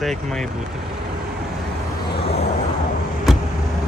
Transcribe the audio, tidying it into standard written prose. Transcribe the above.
Все як має бути.